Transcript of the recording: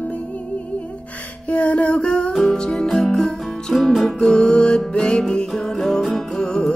Me. You're no good, you're no good, you're no good, baby, you're no good.